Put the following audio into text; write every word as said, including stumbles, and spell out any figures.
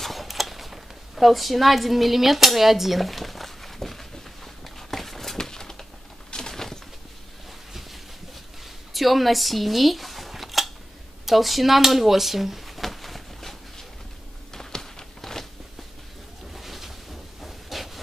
Толщина один миллиметр и один. Темно-синий. Толщина ноль восемь.